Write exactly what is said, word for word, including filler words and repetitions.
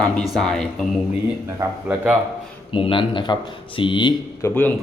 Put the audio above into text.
ตามดีไซน์ตรงมุมนี้นะครับ แล้วก็มุมนั้นนะครับ สีกระเบื้อง